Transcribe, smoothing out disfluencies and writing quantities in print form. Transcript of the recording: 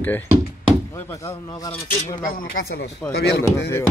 Ok. No, para acá no agarra los tornillos. No alcanza los. Está bien.